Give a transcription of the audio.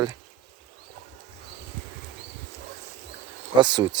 Пасуться.